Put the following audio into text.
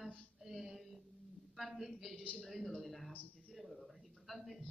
parte, yo siempre vendo lo de las asociaciones porque me parece importante.